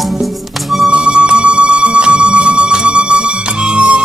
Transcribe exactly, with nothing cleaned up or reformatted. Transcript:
(no speech)